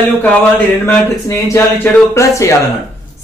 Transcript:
Value కావాలంటే రెండు matrix ఏం చేయాలని ఇచ్చాడు? ప్లస్ చేయాలన్నాడు.